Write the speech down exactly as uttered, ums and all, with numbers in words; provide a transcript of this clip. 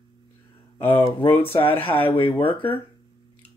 Uh, roadside highway worker.